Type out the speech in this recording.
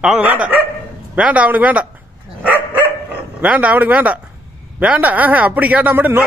அவன் வேண்டாம் வேண்டாம், அவனுக்கு வேண்டாம் வேண்டாம், அவனுக்கு வேண்டாம் வேண்டாம். ஆஹா, அப்படி கேட்டால் மட்டும் நோ.